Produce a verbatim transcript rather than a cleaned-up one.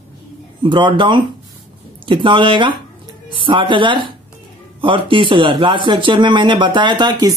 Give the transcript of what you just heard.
Brought down कितना हो जाएगा, साठ हजार और तीस हजार। लास्ट लेक्चर में मैंने बताया था कि।